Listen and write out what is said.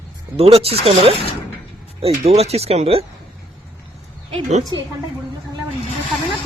দৌড়াচ্ছিস কেন রে? এই দৌড়াচ্ছিস কেন রে? এই বলছি এখানটায় গরুগুলো থাকলে আবার ইঁদুরে খাবে না?